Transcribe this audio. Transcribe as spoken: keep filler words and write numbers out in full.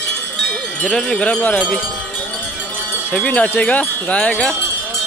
Generator गरम ला रहा है अभी, सभी नाचेगा गाएगा।